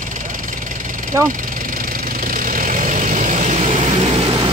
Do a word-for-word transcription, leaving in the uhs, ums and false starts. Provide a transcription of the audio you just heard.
Go.